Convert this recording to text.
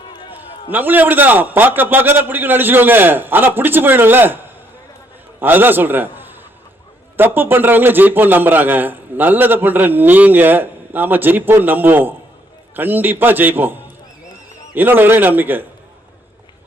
நம்மளே அப்படிதான், பார்க்க பார்க்க தான் பிடிக்கும் நினைச்சுக்கோங்க. ஆனா பிடிச்சு போயிடும்ல, அதுதான் சொல்றேன். தப்பு பண்றவங்களே ஜெயிப்போம் நம்புறாங்க. நல்லதை பண்ற நீங்க, நாம ஜெயிப்போம் நம்புவோம், கண்டிப்பா ஜெயிப்போம். என்னோட ஒரே நம்பிக்கை.